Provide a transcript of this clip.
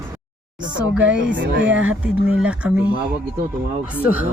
So guys, ihahatid nila kami. Tumawag ito, tumawag si